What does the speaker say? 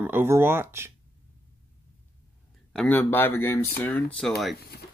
Overwatch. I'm gonna buy the game soon, so like,